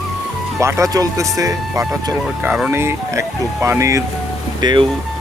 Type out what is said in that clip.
বাটা চলতেছে, বাটা চলার কারণে একটু পানির ঢেউ।